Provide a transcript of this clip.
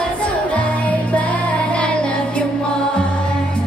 เท่าไร But I love you more.